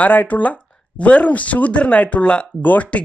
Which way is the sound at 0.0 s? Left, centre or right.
Left.